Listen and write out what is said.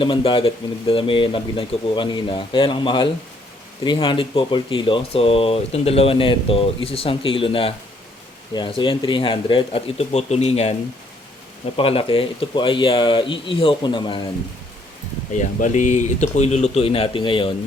Laman dagat, nagdadami, nabilan ko po kanina. Kaya lang ang mahal, 300 po per kilo. So, itong dalawa neto is isang kilo na. Yan, so yan 300. At ito po tulingan, napakalaki. Ito po ay iihaw ko naman. Ayan, bali ito po yung lulutuin natin ngayon.